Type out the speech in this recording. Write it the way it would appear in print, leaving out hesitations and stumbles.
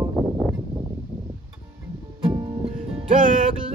Doug.